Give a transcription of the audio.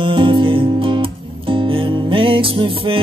Yeah, and makes me feel.